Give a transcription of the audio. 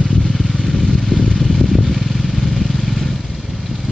(no speech)